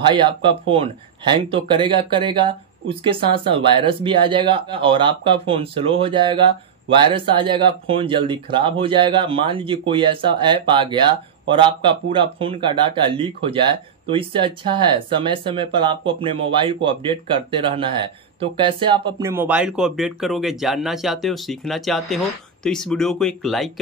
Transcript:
भाई आपका phone hang तो करेगा करेगा, उसके साथ साथ वायरस भी आ जाएगा और आपका फ़ोन स्लो हो जाएगा, वायरस आ जाएगा, फ़ोन जल्दी ख़राब हो जाएगा। मान लीजिए कोई ऐसा ऐप आ गया और आपका पूरा फ़ोन का डाटा लीक हो जाए, तो इससे अच्छा है समय समय पर आपको अपने मोबाइल को अपडेट करते रहना है। तो कैसे आप अपने मोबाइल को अपडेट करोगे जानना चाहते हो, सीखना चाहते हो, तो इस वीडियो को एक लाइक।